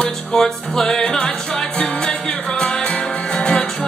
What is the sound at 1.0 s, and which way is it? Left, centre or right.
Music, left.